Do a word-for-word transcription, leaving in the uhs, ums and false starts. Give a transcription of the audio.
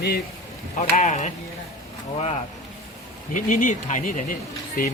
นี่เข้าท่านะ เพราะว่า นี่นี่นี่ถ่ายนี่เดี๋ยวนี่สี